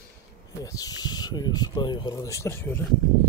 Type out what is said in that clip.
Evet, suyu sulağı yok arkadaşlar. Şöyle.